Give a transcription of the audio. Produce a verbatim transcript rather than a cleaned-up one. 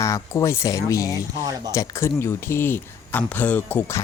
กล้วยแสนหวี จัดขึ้นอยู่ที่อำเภอขุขัน